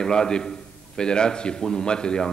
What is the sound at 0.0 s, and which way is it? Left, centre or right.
A man's voice, centre.